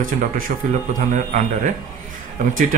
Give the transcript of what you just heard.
হয়েছেন ডক্টর শফিউল্লাহ প্রধানের আন্ডারে এবং।